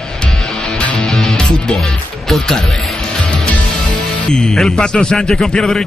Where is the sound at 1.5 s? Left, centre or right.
Centre.